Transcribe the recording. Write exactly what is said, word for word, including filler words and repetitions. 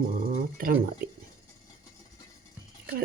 മാത്രം മതി.